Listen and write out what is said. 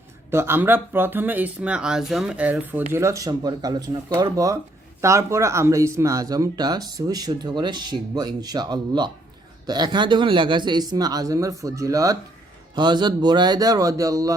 তো আমরা প্রথমে ইসমে আজম এর ফজিলত সম্পর্কে আলোচনা করব, তারপরে আমরা ইসমে আজমটা সুশুদ্ধ করে শিখব ইনশাআল্লাহ। তো এখানে দেখুন লেখা আছে ইসমে আজমের ফজিলত। হযরত বুরাইদা রাদিয়াল্লাহু।